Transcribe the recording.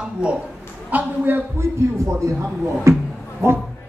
Handwork, and they will equip you for the handwork. But